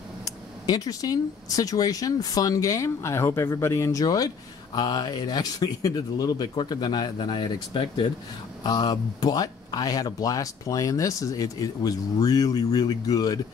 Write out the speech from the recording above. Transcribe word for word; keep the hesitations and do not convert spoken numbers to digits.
Interesting situation, fun game. I hope everybody enjoyed. Uh, it actually ended a little bit quicker than I than I had expected, uh, but I had a blast playing this. It, it was really, really good.